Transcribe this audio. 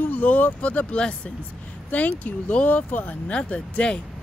Lord, for the blessings. Thank you, Lord, for another day.